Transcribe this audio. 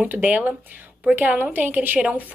Muito dela, porque ela não tem aquele cheirão.